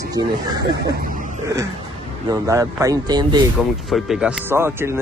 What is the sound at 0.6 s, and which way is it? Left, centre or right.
Speech, right.